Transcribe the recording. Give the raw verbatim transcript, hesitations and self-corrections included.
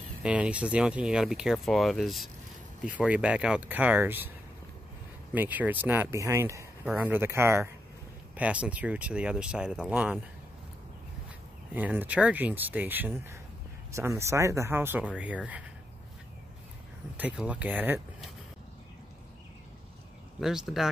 And he says the only thing you gotta be careful of is before you back out the cars, make sure it's not behind or under the car passing through to the other side of the lawn. And the charging station is on the side of the house over here. Take a look at it. There's the dock.